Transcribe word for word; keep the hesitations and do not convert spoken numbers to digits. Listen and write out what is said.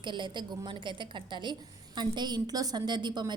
అయితే గుమ్మానికి అయితే కట్టాలి. అంటే ఇంట్లో సంధ్యాదీపం.